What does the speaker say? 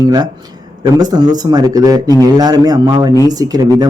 ரொம்ப சந்தோஷமா இருக்குது. நீங்கள் எல்லாருமே அம்மாவை நேசிக்கிற விதம்.